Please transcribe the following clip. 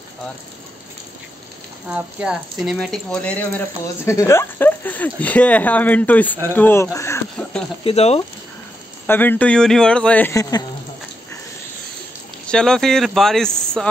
और आप क्या सिनेमैटिक वो ले रहे हो मेरा पोज? ये I'm into वो के जाओ, I'm into universe है। चलो फिर बारिश।